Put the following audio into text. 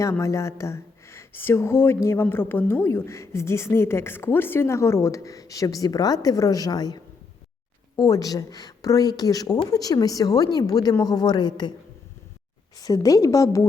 Малята! Сьогодні я вам пропоную здійснити екскурсію на город, щоб зібрати врожай. Отже, про які ж овочі ми сьогодні будемо говорити? Сидить бабуся.